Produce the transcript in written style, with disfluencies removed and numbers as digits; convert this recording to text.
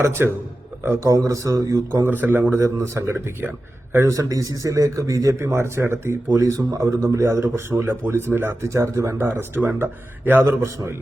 March Congress, youth Congress എല്ലാം കൂടെ ചേർന്ന് സംഘടിപ്പിക്കുകയാണ്. കഴിഞ്ഞ ദിവസം DCCയിലേക്ക് BJP March നടത്തി. പോലീസും അവരും തമ്മിൽ യാതൊരു പ്രശ്നവുമില്ല. പോലീസിന് ലാത്തി ചാർജ് വേണ്ട, അറസ്റ്റ് വേണ്ട, യാതൊരു പ്രശ്നവുമില്ല.